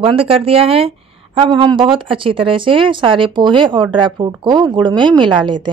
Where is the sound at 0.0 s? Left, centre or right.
Right.